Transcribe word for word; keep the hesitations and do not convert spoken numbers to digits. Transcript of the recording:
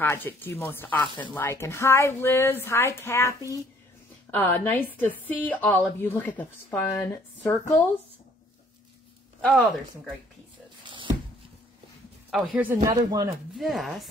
Project do you most often like? And hi, Liz. Hi, Kathy. Uh, nice to see all of you. Look at those fun circles. Oh, there's some great pieces. Oh, here's another one of this.